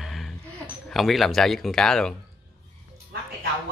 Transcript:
Không biết làm sao với con cá luôn. Mắc cái cầu.